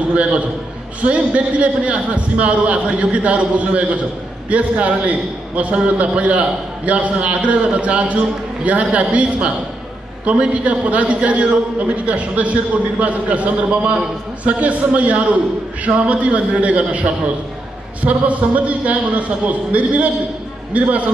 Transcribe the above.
बुझ्नुभएको छ। स्वयं व्यक्तिले पनि आफ्ना सीमाहरू, आफ्ना योग्यताहरू बुझ्नुभएको छ। त्यस कारणले म सबैभन्दा पहिला यहाँसँग आग्रह गर्न चाहन्छु, यहाँका बीचमा कमिटीका पदाधिकारीहरू, कमिटीका सदस्यहरूको निर्वाचनका सन्दर्भमा सकेसम्म यहाँहरू सहमतिमा निर्णय गर्न सक्नुहोस्, सर्वसम्मति कायम हुन सकोस्, निर्विरोध निर्वाचन।